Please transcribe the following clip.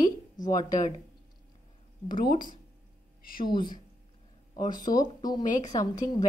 Watered. Brutes shoes और soak to make something.